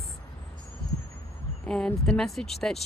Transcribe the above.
And the message that